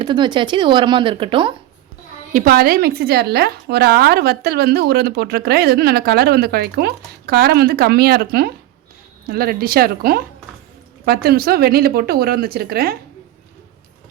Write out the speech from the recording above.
எடுத்து வந்து வச்சாச்சு. இது ஓரமாக வந்து இருக்கட்டும். இப்போ அதே மிக்ஸி ஜாரில் ஒரு 6 வத்தல் வந்து ஊற வந்து போட்டிருக்கிறேன். இது வந்து நல்லா கலர் வந்து கிடைக்கும், காரம் வந்து கம்மியாக இருக்கும், நல்லா ரெட்டிஷாக இருக்கும். 10 நிமிஷம் வெந்நீரில் போட்டு ஊற வந்து வச்சுருக்கிறேன்.